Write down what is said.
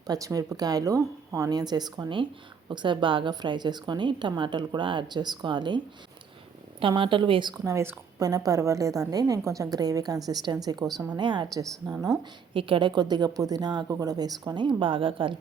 పచ్చిమిరపకాయలు, ఆనియన్స్ వేసుకొని ఒకసారి బాగా ఫ్రై చేసుకొని టమాటాలు కూడా యాడ్ చేసుకోవాలి. టమాటాలు వేసుకున్నా వేసుకోకపోయినా పర్వాలేదండి, నేను కొంచెం గ్రేవీ కన్సిస్టెన్సీ కోసమని యాడ్ చేస్తున్నాను. ఇక్కడే కొద్దిగా పుదీనా ఆకు కూడా వేసుకొని బాగా కలిపి.